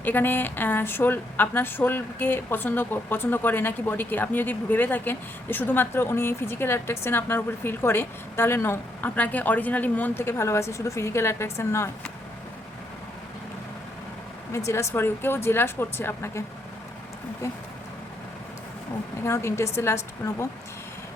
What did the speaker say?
এখানে সোল, আপনার সোলকে পছন্দ করে নাকি বডিকে? আপনি যদি ভেবে থাকেন যে শুধুমাত্র উনি ফিজিক্যাল অ্যাট্রাকশন আপনার উপর ফিল করে, তাহলে নো, আপনাকে অরিজিনালি মন থেকে ভালোবাসে, শুধু ফিজিক্যাল অ্যাট্রাকশন নয়। Jealous for you, কেউ জেলাস করছে আপনাকে। ওকে, ও এখানেও তিনটে এসছে, লাস্ট নেবো।